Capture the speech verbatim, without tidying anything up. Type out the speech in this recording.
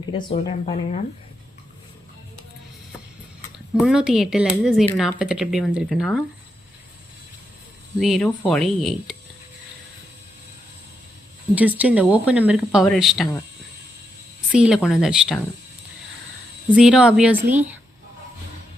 கிட்ட சொல்கிறேன் பாருங்கள். முந்நூற்றி எட்டுலேருந்து ஜீரோ நாற்பத்தெட்டு எப்படி வந்திருக்குன்னா zero forty eight. Just இந்த ஓப்பன் நம்பருக்கு பவர் அடிச்சிட்டாங்க, சியில் கொண்டு வந்து அடிச்சிட்டாங்க. Zero obviously.